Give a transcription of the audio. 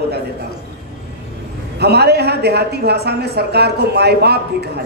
बता देता हूँ। हमारे यहाँ देहाती भाषा में सरकार को माई बाप भी कहा।